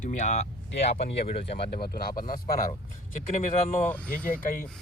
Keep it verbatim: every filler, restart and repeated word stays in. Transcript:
तुम्ही आ- ते आपण या व्हिडिओच्या माध्यमातून आपण पाहणार आहोत. शेतकरी मित्रांनो, हे जे काही.